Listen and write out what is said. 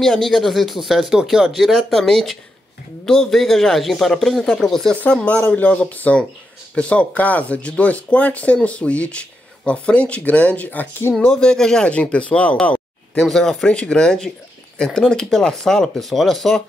Minha amiga das redes sociais, estou aqui, ó, diretamente do Veiga Jardim para apresentar para você essa maravilhosa opção. Pessoal, casa de 2 quartos sendo suíte, uma frente grande aqui no Veiga Jardim, pessoal. Temos aí uma frente grande, entrando aqui pela sala, pessoal, olha só.